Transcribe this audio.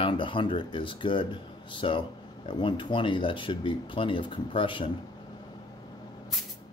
Around 100 is good. So at 120, that should be plenty of compression.